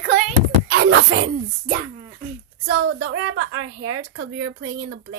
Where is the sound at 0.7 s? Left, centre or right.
Right.